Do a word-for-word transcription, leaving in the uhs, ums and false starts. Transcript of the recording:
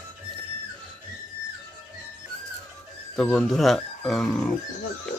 তো বন্ধুরা, উম,